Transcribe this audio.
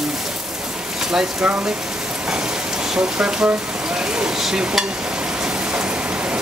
Sliced garlic, salt, pepper, simple.